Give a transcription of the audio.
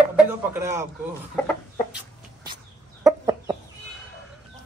अभी तो पकड़ा है आपको।